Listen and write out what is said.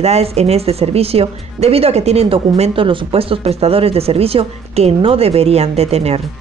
En este servicio debido a que tienen documentos los supuestos prestadores de servicio que no deberían de tener.